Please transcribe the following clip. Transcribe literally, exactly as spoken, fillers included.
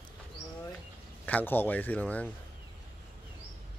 เอ้ย ค้างคอกไว้ซื้อแล้วมั้ง